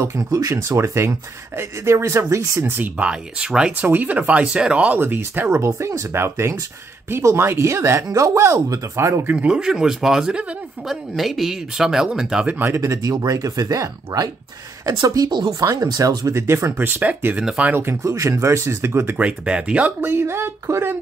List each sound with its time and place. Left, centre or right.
0.0 s speech: right
2.8 s speech: centre; by 9.2 s right
9.3 s speech: centre
12.4 s speech: right
12.7 s speech: right
15.6 s speech: right
16.7 s speech: right
17.4 s speech: centre
17.6 s speech: right
19.1 s speech: centre
20.0 s speech: right